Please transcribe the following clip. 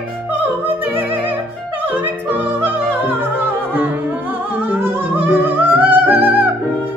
Pour dire la victoire.